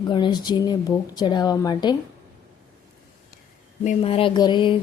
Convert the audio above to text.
ગણેશજીને ભોગ ચડાવવા માટે. મેં મારા ઘરે.